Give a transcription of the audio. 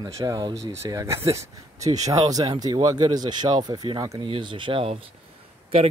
The shelves, you see I got this two shelves empty. What good is a shelf if you're not going to use the shelves? Got a